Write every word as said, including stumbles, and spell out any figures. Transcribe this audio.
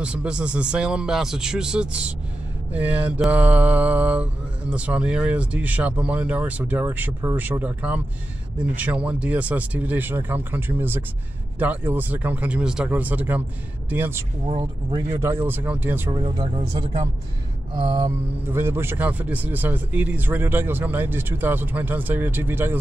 Some business in Salem, Massachusetts, and uh, in the surrounding areas. D Shop and Money Network, so Derek Shapiro Show dot com, Lena Channel one, D S S T V Station dot com, Country Music dot dot com, Country Music dot go dot com, Dance World Radio dot com, Dance World Radio dot go dot com, um, Vinny Bush dot com, fifty, sixty, seventy, eighties Radio dot com, nineties, two thousand, twenty ten, Stereo T V.